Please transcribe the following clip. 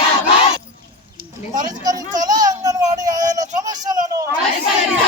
పరిష్కరించాలి అంగన్వాడీ ఆయాల సమస్యలను.